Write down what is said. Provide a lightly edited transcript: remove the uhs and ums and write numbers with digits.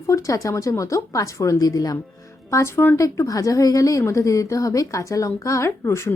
4 চা চামচের মতো পাঁচফোড়ন দিয়ে দিলাম। পাঁচফোড়নটা একটু ভাজা হয়ে গেলে এর মধ্যে দিয়ে দিতে হবে কাঁচা লঙ্কা আর রসুন।